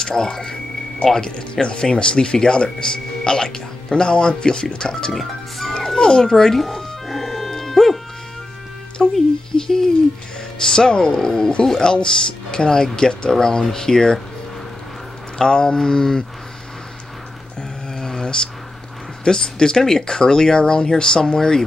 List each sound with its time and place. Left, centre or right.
0.0 s speech: centre
5.1 s speech: centre
5.9 s a child's voice: centre
6.6 s music: centre
9.0 s music: centre
9.5 s a sound: centre
10.6 s speech: centre
15.3 s speech: centre
17.6 s a sound: centre
19.2 s speech: centre